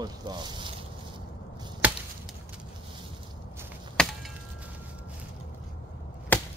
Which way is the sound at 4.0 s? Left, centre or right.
Centre.